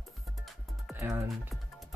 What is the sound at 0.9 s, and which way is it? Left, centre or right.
Speech, centre.